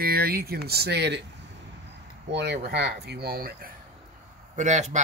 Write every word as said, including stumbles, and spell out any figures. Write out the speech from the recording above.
Yeah, you can set it whatever height you want it. But that's about